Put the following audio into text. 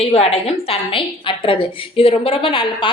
அடையும் தன்மை அற்றது. இது ரொம்ப ரொம்ப நல்ல.